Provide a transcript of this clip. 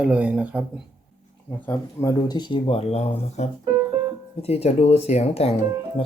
เลยนะครับ มาดูที่คีย์บอร์ดเรานะครับ วิธีจะดูเสียงแต่งนะ